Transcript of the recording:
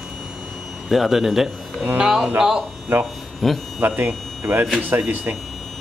Then other than that? No. No. Nothing to add beside this thing.